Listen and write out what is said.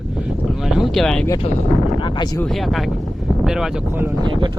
પણ મને શું કહેવાય, અહીં બેઠો હતો, ટાંકા જેવું છે કાંઈક, દરવાજો ખોલો ને ત્યાં બેઠો.